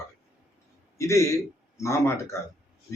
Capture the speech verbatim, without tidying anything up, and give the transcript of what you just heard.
ఇది నా మాట కాదు.